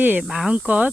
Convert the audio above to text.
마음껏.